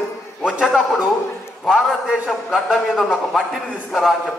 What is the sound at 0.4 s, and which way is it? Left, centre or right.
A man's voice, centre.